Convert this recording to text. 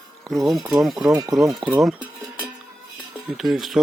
Кругом, кругом, кругом, кругом, кругом. І то і все.